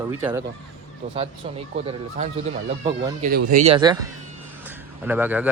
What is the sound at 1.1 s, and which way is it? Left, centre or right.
Speech, centre.